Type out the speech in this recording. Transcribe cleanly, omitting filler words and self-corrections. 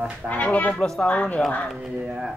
Oh, 18 tahun ya. Iya.